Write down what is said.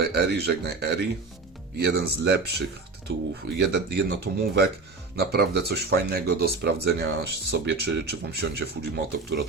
Eri, Żegnaj Eri. Jeden z lepszych tytułów, jednotomówek. Naprawdę coś fajnego do sprawdzenia sobie, czy wam siądzie Fujimoto, który od